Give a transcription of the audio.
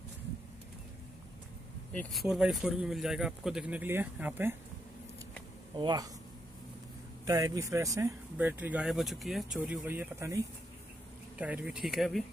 एक 4x4 भी मिल जाएगा आपको देखने के लिए यहाँ पे। वाह, टायर भी फ्रेश है, बैटरी गायब हो चुकी है, चोरी हो गई है पता नहीं, टायर भी ठीक है अभी।